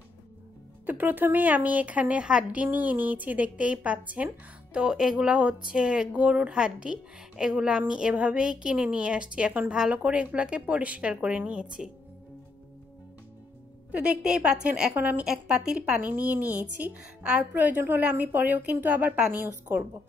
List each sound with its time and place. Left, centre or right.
0.8 s a woman's voice: right
13.9 s speech: centre
15.0 s a woman's voice: right
15.2 s speech: centre
17.2 s a woman's voice: centre
17.6 s a woman's voice: right